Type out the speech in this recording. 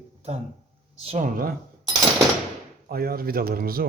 Sonra ayar vidalarımızı.